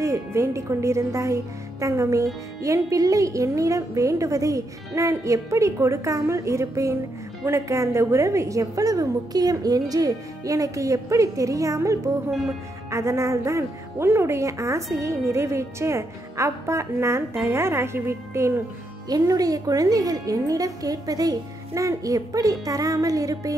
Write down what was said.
வேண்டிக் கொண்டிருந்தாய். தங்கமே, என் பிள்ளை என்னிடம் வேண்டுவதை நான் எப்படி கொடுக்காமல் இருப்பேன்? உனக்கு அந்த உறவு எவ்வளவு முக்கியம் என்று எனக்கு எப்படி தெரியாமல் போகும்? அதனால்தான் உன்னுடைய ஆசையை நிறைவேற்ற அப்பா நான் தயாராகிவிட்டேன். என்னுடைய குழந்தைகள் என்னிடம் கேட்பதை நான் எப்படி தராமல் இருப்பேன்?